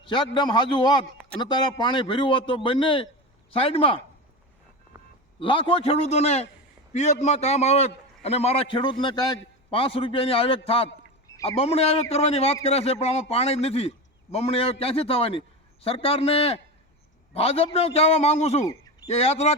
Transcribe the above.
Check dam હાજુ હોત અને તારે પાણી ભર્યું હોત તો બંને સાઈડમાં લાખો ખેડૂતોને પિયતમાં કામ આવે અને મારા ખેડૂતને કાંઈક 5 રૂપિયાની આવક થાત. આ બમણી આવક કરવાની વાત કરે છે, પણ આમાં પાણી જ નથી. બમણી આવક ક્યાંથી થવાની? સરકારને, ભાજપને હું કહેવા માગું છું કે યાત્રા.